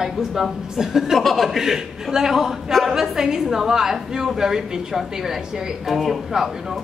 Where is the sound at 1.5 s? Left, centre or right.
Centre.